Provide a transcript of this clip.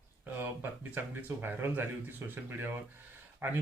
बातमी चांगलीच व्हायरल झाली होती सोशल मीडियावर आणि.